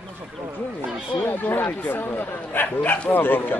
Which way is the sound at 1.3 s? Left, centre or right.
Left.